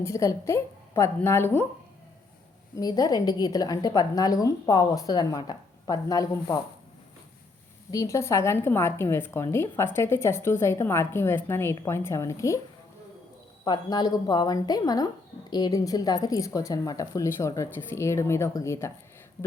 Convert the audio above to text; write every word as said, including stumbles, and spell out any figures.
ఇంచులు కలిపితే పద్నాలుగు మీద రెండు గీతలు అంటే పద్నాలుగు పావు వస్తుంది అనమాట. పద్నాలుగు పావు. దీంట్లో సగానికి మార్కింగ్ వేసుకోండి. ఫస్ట్ అయితే చెస్ట్ లూజ్ అయితే మార్కింగ్ వేస్తున్నాను ఎయిట్ పాయింట్ సెవెన్కి. పద్నాలుగు పావు అంటే మనం ఏడు ఇంచుల దాకా తీసుకోవచ్చు అనమాట. ఫుల్ షోల్డర్ వచ్చేసి ఏడు మీద ఒక గీత.